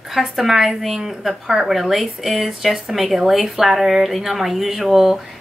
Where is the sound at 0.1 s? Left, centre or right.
Centre.